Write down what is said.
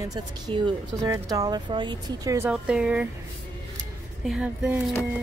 That's cute. Those are $1 for all you teachers out there. They have this.